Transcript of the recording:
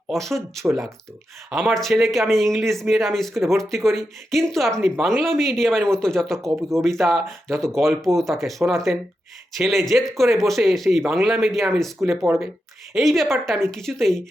অসহ্য লাগতো। আমার ছেলেকে আমি ইংলিশ মিডিয়াম স্কুলে ভর্তি করি, কিন্তু আপনি বাংলা মিডিয়ামের মতো যত কবিতা, যত গল্প তাকে শোনাতেন। ছেলে জেদ করে বসে সেই বাংলা মিডিয়ামের স্কুলে পড়বে। এই ব্যাপারটা আমি কিছুতেই